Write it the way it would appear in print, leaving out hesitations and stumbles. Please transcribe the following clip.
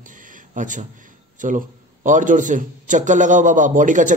अच्छा चलो और जोर से चक्कर लगाओ बाबा, बॉडी का।